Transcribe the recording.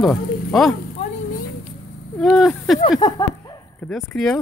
Ó. Olha em mim. Cadê as crianças?